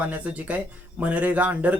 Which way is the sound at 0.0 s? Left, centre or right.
Centre.